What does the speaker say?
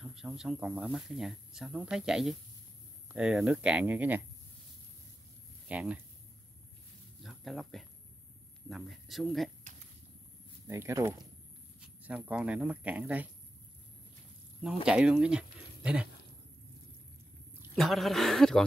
Không, sống còn mở mắt cả nhà. Sao nó không thấy chạy gì? Đây là nước cạn nha cả nhà. Cạn nè. Đó, cá lóc kìa. Nằm kìa, xuống cái. Đây cá rô. Sao con này nó mắc cạn ở đây? Nó không chạy luôn cả nhà. Đây nè. Đó đó đó. Còn.